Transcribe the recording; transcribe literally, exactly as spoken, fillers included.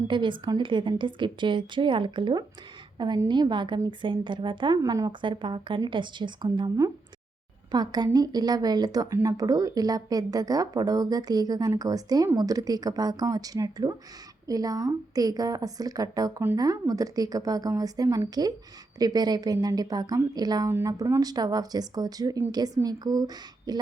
ఉంటే వేసుకోండి, లేదంటే స్కిప్ చేయొచ్చు యాలకులు. అవన్నీ బాగా మిక్స్ అయిన తర్వాత మనం ఒకసారి పాకాన్ని టెస్ట్ చేసుకుందాము. పాకాన్ని ఇలా వేళ్ళతో అన్నప్పుడు ఇలా పెద్దగా పొడవుగా తీగ కనుక వస్తే ముదురు తీగ పాకం వచ్చినట్లు. ఇలా తీగ అస్సలు కట్ అవ్వకుండా ముదురు తీగ పాకం వస్తే మనకి ప్రిపేర్ అయిపోయిందండి పాకం. ఇలా ఉన్నప్పుడు మనం స్టవ్ ఆఫ్ చేసుకోవచ్చు. ఇన్ కేస్ మీకు ఇలా.